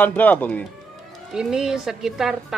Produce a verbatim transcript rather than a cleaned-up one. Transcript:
Tahun berapa, Bung, ini? Ini sekitar.